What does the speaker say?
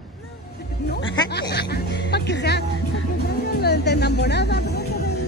No, para que sea de enamorada, ¿no?